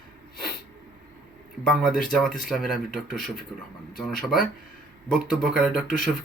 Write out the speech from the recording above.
বাংলাদেশ জামাত ইসলামের আমির ডক্টর শফিকুর রহমান। জনসভায় বক্তব্যকালে ডক্টর।